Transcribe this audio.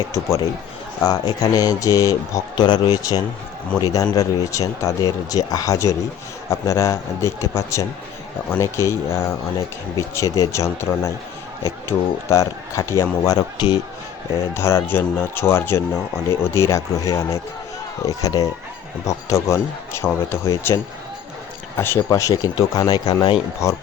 একটু পরেই। এখানে যে ভক্তরা রয়েছেন, মুরিদানরা রয়েছেন, তাদের যে আহাজারি আপনারা দেখতে পাচ্ছেন। অনেকেই অনেক বিচ্ছেদের যন্ত্রণায় একটু তার খাটিয়া মোবারকটি ধরার জন্য, ছোঁয়ার জন্য অনেক অধীর আগ্রহে অনেক এখানে ভক্তগণ সমবেত হয়েছেন। আশেপাশে কিন্তু কানায় কানায় ভরপুর।